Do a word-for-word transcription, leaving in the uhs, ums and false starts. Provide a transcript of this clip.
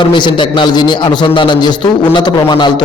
Information టెక్నాలజీని అనుసంధానం చేస్తూ ఉన్నత ప్రమాణాలతో.